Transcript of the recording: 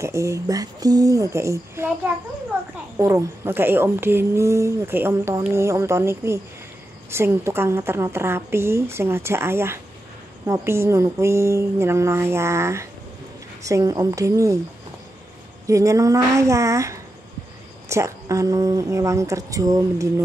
Ngekeki Mbah Di, ngekeki urung, ngekeki Om Deni, ngekeki Om Tony. Om Tony kuwi sing tukang ngeterno terapi, sing ngajak ayah ngopi ngono kuwi, nyenengno ayah. Sing Om Deni ya nyenengno ayah. Jak anu ngewangi kerja bendino.